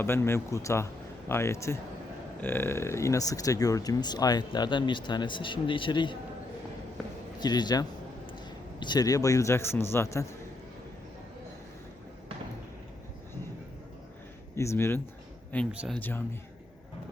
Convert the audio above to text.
Mevkuta ayeti yine sıkça gördüğümüz ayetlerden bir tanesi. Şimdi içeri gireceğim. İçeriye bayılacaksınız zaten. İzmir'in en güzel Camii.